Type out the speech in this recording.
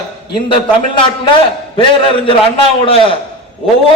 இந்த தமிழ்நாட்டில் பேரறிஞர் அண்ணாவோட ஒவ்வொரு